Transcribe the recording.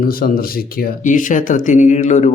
സന്ദർശിക്കുക. ഈ ക്ഷേത്രത്തിന് കീഴിൽ ഒരു